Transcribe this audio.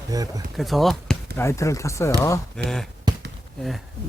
예. 그래서 라이트를 켰어요. 예. 예.